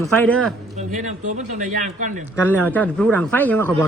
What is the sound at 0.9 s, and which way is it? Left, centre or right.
Speech, right.